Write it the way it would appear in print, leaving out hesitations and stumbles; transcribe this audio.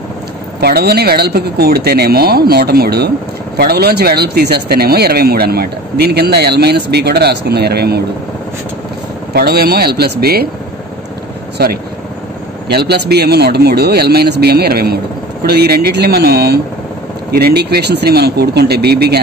పొడవుని వెడల్పుకి కూడితేనేమో 103, పొడవులోంచి వెడల్పు తీసేస్తేనేమో 23 అనమాట. దీని కింద L minus B కూడా రాసుకుందాం, 23. పొడవేమో L plus B, sorry L plus B ఏమో 103, L minus B ఏమో 23. ఇప్పుడు ఈ రెండింటిని మనం, ఈ రెండు ఈక్వేషన్స్ని మనం కూడుకుంటే బీబీ.